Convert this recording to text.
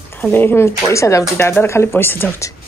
ଖାଲି ପଇସା ଯାଉଛି ଦାଦାର, ଖାଲି ପଇସା ଯାଉଛି।